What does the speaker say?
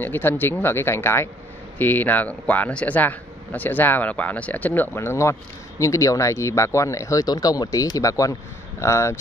Những cái thân chính và cái cành cái thì là quả nó sẽ ra và là quả nó sẽ chất lượng và nó ngon. Nhưng cái điều này thì bà con lại hơi tốn công một tí, thì bà con.